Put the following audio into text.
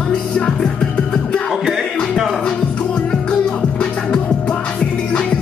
Okay.